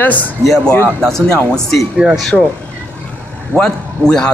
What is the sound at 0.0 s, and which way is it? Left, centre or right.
Speech, left.